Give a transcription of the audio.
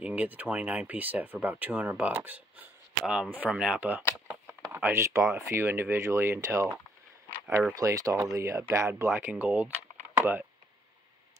You can get the 29-piece set for about 200 bucks from Napa. I just bought a few individually until I replaced all the bad black and gold, but